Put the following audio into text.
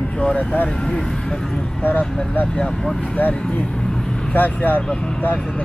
چاره‌تری نیست، مظلوم‌تر از ملت افغان دیگری نیست. کش هر بخون تر شده.